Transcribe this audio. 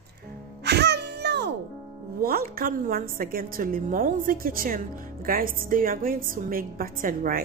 Hello, welcome once again to Limonzie Kitchen. Guys, today we are going to make buttered rice.